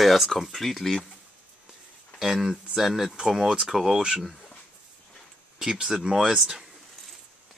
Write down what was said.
Completely, and then it promotes corrosion, keeps it moist.